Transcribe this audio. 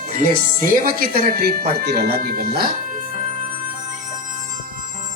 ಒಳ್ಳೆ ಸೇವಕಿ ತರ ಟ್ರೀಟ್ ಮಾಡ್ತೀರಲ್ಲ ನೀವೆಲ್ಲ.